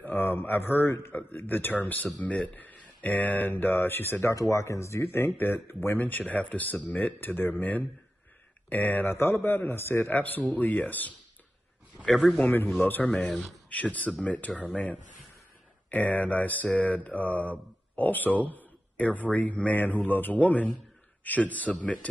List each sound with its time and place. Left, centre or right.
0.0 s speech: left
1.1 s speech: left
3.4 s a man's voice: left
5.9 s speech: left
7.2 s speech: left
9.1 s a man's voice: left
10.1 s speech: left
12.4 s speech: left
13.3 s speech: centre
13.7 s speech: left
15.9 s speech: left